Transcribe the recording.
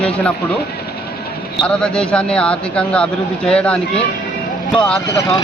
చేసినప్పుడు భారతదేశాన్ని ఆర్థికంగా అభివృద్ధి చేయడానికి ఆర్థిక.